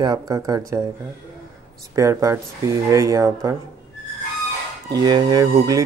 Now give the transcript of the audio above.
आपका कट जाएगा। Spare parts भी है यहाँ पर। ये है हुगली।